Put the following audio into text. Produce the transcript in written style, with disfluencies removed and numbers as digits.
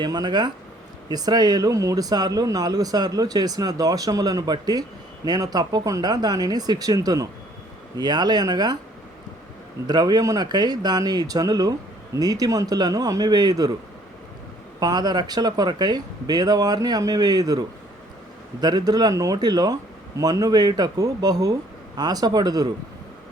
ఏమనగా, ఇశ్రాయేలు మూడుసార్లు నాలుగు సార్లు చేసిన దోషములను బట్టి నేను తప్పకుండా దానిని శిక్షింతును. ఏలయనగా ద్రవ్యమునకై దాని జనులు నీతిమంతులను అమ్మివేయుదురు, పాదరక్షల కొరకై బీదవారిని అమ్మివేయుదురు, దరిద్రుల నోటిలో మన్ను వేయుటకు బహు ఆశపడుదురు.